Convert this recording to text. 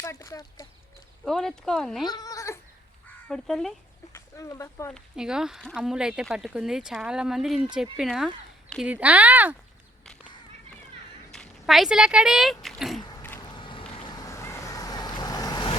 ఓలు ఎత్తుకోవాలని పడుతల్లి. ఇగో అమ్ములు అయితే పట్టుకుంది. చాలామంది నేను చెప్పిన ఇది పైసలు ఎక్కడి?